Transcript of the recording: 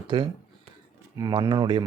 மன்னனுடைய.